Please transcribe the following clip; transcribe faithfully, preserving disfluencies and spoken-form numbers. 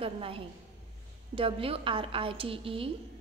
करना है। W R I T E.